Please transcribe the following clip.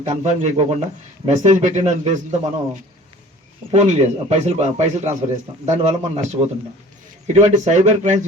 Confirm చేయకోకుండా message పెట్టిన ఉద్దేశంతో మనం ఫోన్లు చేస్తాం, పైసలు ట్రాన్స్ఫర్ చేస్తాం. దానివల్ల మనం నష్టపోతుంటాం. ఇటువంటి సైబర్ క్రైమ్స్.